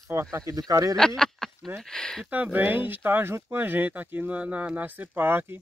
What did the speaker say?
Forte aqui do Cariri, né? E também está junto com a gente aqui na CEPAC.